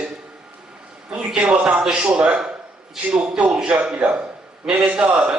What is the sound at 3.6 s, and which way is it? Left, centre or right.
A man's voice, right.